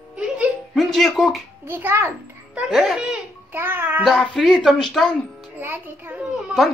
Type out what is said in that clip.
مين دي؟ مين دي يا كوكي؟ دي طنط. إيه؟ طنط. ده عفريتة مش طنط. لا دي طنط. طنط.